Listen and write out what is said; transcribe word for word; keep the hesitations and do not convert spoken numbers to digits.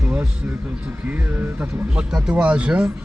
Tatuaż, Turki, tatuaż. Tatuaże.